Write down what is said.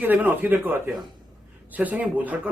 되면 어떻게 될 것 같아요? 세상에 못할 건.